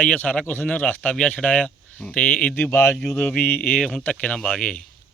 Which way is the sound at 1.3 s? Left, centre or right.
Left.